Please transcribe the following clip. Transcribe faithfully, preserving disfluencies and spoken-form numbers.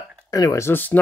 Anyways, let's not.